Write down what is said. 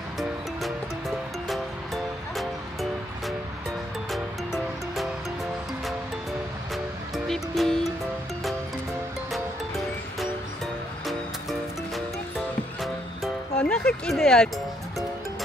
პიპი. ხო, ნახე კიდე არის.